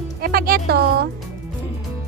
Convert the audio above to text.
Eh, pag ito,